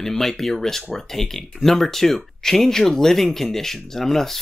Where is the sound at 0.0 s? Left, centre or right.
Centre.